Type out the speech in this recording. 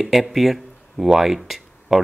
They appear white or